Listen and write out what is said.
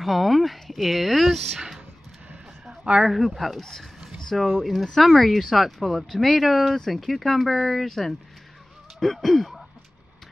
Home is our hoop house. So in the summer you saw it full of tomatoes and cucumbers and